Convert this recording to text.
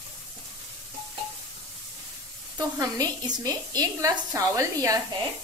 तो हमने इसमें 1 ग्लास चावल लिया है।